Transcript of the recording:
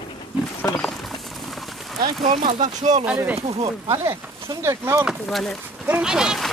Şöyle. Belki olmaz bak şu olur. Ali Bey. Hu. Ali şunu dökme oğlum. Ali. Kırın şunu.